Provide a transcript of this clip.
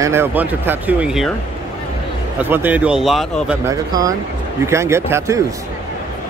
And they have a bunch of tattooing here. That's one thing they do a lot of at MegaCon. You can get tattoos.